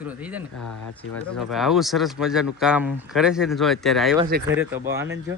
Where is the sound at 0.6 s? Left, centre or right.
Left.